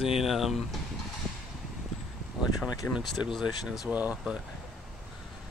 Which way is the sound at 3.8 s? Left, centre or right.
Right.